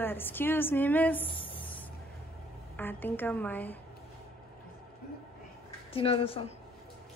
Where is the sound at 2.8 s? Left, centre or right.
Centre.